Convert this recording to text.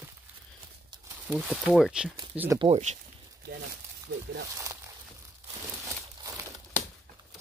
Where's the porch? This is the porch. Get up. Wait, get up.